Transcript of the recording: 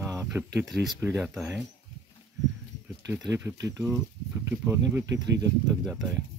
53 speed आता है, 53, 52, 54 नहीं, 53 जब तक जाता है।